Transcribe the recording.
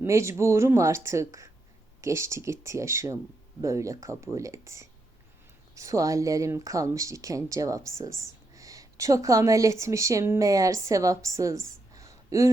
Mecburum artık, geçti gitti yaşım, böyle kabul et. Suallerim kalmış iken cevapsız. Çok amel etmişim meğer sevapsız.